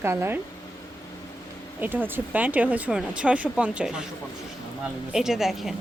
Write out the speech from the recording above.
Colour. এটা হচ্ছে pant, এটা হচ্ছে ওড়না, 650। 650। এটা দেখেন।